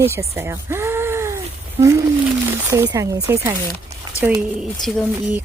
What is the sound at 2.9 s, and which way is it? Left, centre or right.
Speech, centre.